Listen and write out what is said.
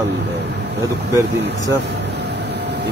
هذوك باردين الكتاف.